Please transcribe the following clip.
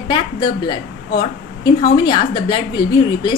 Back the blood, or in how many hours the blood will be replaced.